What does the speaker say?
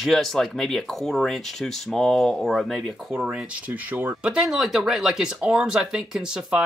Just like maybe a quarter inch too small or maybe a quarter inch too short. But then like his arms I think can suffice.